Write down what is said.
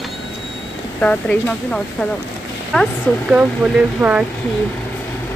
Tá 3,99 cada um. Açúcar, vou levar aqui.